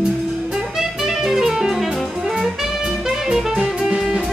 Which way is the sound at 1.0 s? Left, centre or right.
Centre.